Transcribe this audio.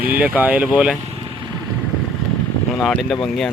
വലിയ കായൽ പോലെ നമ്മുടെ നാടിന്റെ ഭംഗിയാണ്.